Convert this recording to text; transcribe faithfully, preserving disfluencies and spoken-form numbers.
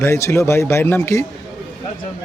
ভাই ছিল, ভাই ভাইয়ের নাম কি?